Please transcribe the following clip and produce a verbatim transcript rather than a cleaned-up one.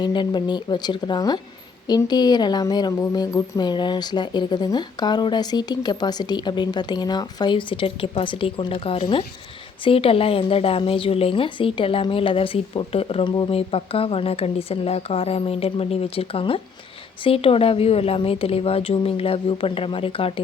Maintain பண்ணி வச்சுருக்குறாங்க. Interior எல்லாமே ரொம்பவுமே குட் மெயின்டெனன்ஸில் இருக்குதுங்க. காரோட சீட்டிங் கெப்பாசிட்டி அப்படின்னு பார்த்தீங்கன்னா five seater capacity கொண்ட காருங்க. சீட்டெல்லாம் எந்த டேமேஜும் இல்லைங்க. சீட் எல்லாமே லெதர் சீட் போட்டு ரொம்பவுமே பக்காவான கண்டிஷனில் காரை மெயின்டைன் பண்ணி வச்சுருக்காங்க. சீட்டோட வியூ எல்லாமே தெளிவாக ஜூமிங்கில் வியூ பண்ணுற மாதிரி காட்டி.